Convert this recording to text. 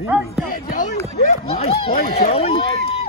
Yeah, Joey. Nice play, Joey.